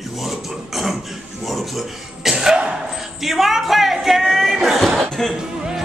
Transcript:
You wanna play? You wanna play? Do you wanna play a game?